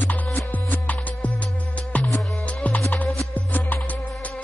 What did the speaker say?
(no speech)